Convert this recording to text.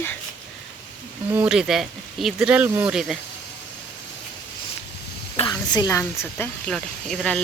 ಮೂರಿದೆ, ಇದರಲ್ಲಿ ಮೂರಿದೆ, ಕಾಣಿಸಿಲ್ಲ ಅನಿಸುತ್ತೆ ನೋಡಿ ಇದರಲ್ಲಿ.